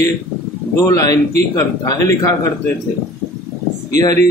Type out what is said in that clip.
दो लाइन की कविताएं लिखा करते थे। यह।